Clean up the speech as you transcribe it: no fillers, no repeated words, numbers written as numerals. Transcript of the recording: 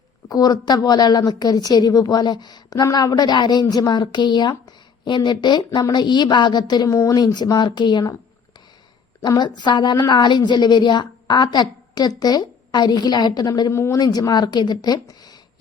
കൂർത്ത പോലെയുള്ള നിൽക്കൊരു ചെരിവ് പോലെ. അപ്പം നമ്മൾ അവിടെ ഒരു 1/2 ഇഞ്ച് മാർക്ക് ചെയ്യുക. എന്നിട്ട് നമ്മൾ ഈ ഭാഗത്തൊരു 3 ഇഞ്ച് മാർക്ക് ചെയ്യണം. നമ്മൾ സാധാരണ 4 ഇഞ്ചല്ലേ വരിക, ആ തെറ്റത്ത് അരികിലായിട്ട് നമ്മളൊരു 3 ഇഞ്ച് മാർക്ക് ചെയ്തിട്ട്.